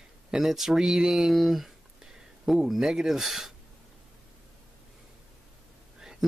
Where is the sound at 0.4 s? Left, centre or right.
Centre.